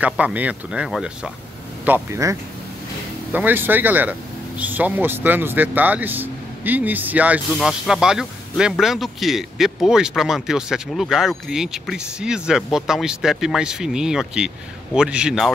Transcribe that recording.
Escapamento, né? Olha só, top, né? Então é isso aí, galera. Só mostrando os detalhes iniciais do nosso trabalho. Lembrando que depois, para manter o sétimo lugar, o cliente precisa botar um step mais fininho aqui. O original.